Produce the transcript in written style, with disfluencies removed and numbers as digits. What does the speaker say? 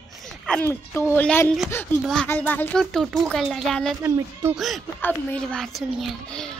अब मिट्टू बोला बाल बाल तो टूटू कर लगा था मिट्टू। अब मेरी बात सुनिए।